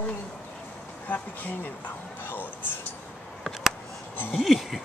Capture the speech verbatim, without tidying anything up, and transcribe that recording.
Happy Canyon owl pellets. Yeah.